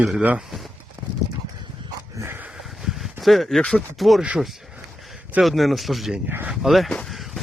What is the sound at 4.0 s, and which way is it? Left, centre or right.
Speech, centre.